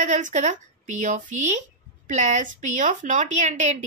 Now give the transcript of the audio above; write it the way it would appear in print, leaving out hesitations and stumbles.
తెలుసు కదా, P of E plus P of not E అంటే ఏంటి?